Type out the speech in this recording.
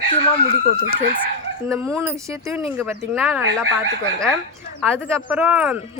முக்கியமாக முடி கொட்டும் ஃப்ரெண்ட்ஸ். இந்த 3 விஷயத்தையும் நீங்கள் பார்த்திங்கன்னா நல்லா பார்த்துக்கோங்க. அதுக்கப்புறம்.